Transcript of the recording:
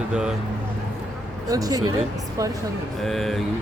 Da şunu Ölçüye göre söyleyeyim. sipariş alıyoruz.